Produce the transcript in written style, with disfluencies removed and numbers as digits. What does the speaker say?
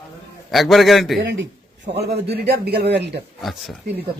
একবারে guarantee? Guarantee. সকাল পাবে 2 লিটার, বিকাল পাবে 1 লিটার। আচ্ছা। 3 লিটার।